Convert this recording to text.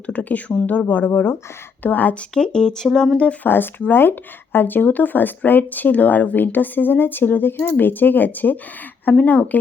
দুটো কি সুন্দর বড় বড়। তো আজকে এই ছিল আমাদের ফার্স্ট ব্রাইড। আর যেহেতু ফার্স্ট ব্রাইড ছিল আর উইন্টার সিজনে ছিল দেখে আমি বেঁচে গেছে। আমি না ওকে।